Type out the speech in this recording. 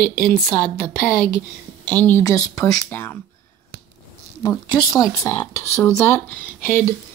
Inside the peg, and you just push down. Just like that. So that head.